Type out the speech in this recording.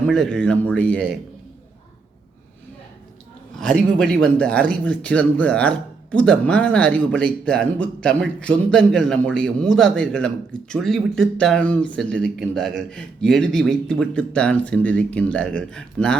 தமிழர்கள் நம்முடைய அறிவு வழி வந்த அறிவு சிறந்த அற்புதமான அறிவு படைத்த அன்பு தமிழ் சொந்தங்கள் நம்முடைய மூதாதையர்கள் நமக்கு சொல்லிவிட்டுத்தான் சென்றிருக்கின்றார்கள், எழுதி வைத்துவிட்டுத்தான் சென்றிருக்கின்றார்கள்.